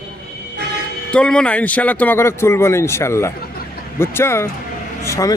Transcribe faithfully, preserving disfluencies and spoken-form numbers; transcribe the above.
তুলবো না ইনশাল্লাহ, তোমাকে তুলবো না ইনশাল্লাহ, বুঝছো? স্বামী।